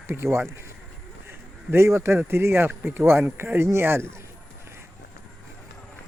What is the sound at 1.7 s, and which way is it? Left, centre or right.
Speech, right.